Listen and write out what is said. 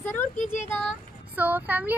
ज़रूर कीजिएगा। So family.